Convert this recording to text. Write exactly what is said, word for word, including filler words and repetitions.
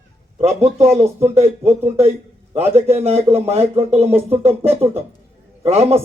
ప్రభుత్వాలు వస్తుంటాయి, పోతుంటాయి. రాజకీయ నాయకుల మాయట్లుంటాం, వస్తుంటాం, పోతుంటాం. గ్రామ.